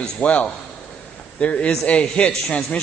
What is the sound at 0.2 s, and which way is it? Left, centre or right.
Speech, left.